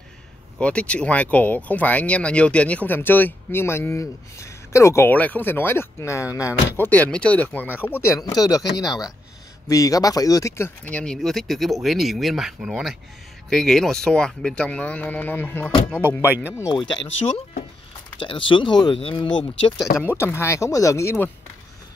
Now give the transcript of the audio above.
Có thích sự hoài cổ, không phải anh em là nhiều tiền nhưng không thèm chơi, nhưng mà cái đồ cổ này không thể nói được là có tiền mới chơi được hoặc là không có tiền cũng chơi được hay như nào cả. Vì các bác phải ưa thích cơ. Anh em nhìn ưa thích từ cái bộ ghế nỉ nguyên bản của nó này, cái ghế lò xo bên trong nó bồng bềnh lắm, ngồi chạy nó sướng, chạy nó sướng thôi rồi. Em mua một chiếc chạy 110 120 không bao giờ nghĩ luôn.